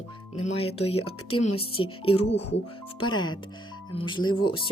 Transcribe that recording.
Немає тої активності і руху вперед. Можливо,